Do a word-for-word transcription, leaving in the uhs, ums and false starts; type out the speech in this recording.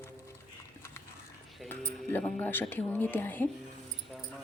लवंग अशा ठेवून घेते आहे.